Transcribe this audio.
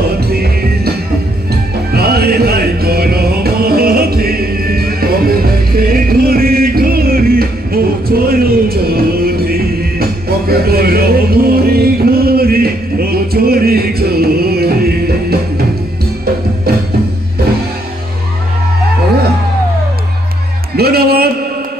হায় হায় করমতি, ঘুরি ঘুরি ও চোরমতি, ঘুরি ঘুরি ও চোরি চোরি। ধন্যবাদ।